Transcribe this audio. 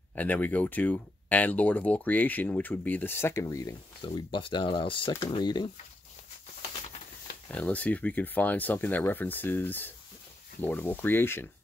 And then we go to and Lord of All Creation, which would be the second reading. So we bust out our second reading. And let's see if we can find something that references Lord of All Creation.